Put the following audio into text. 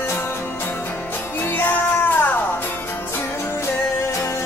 Yeah, tune in.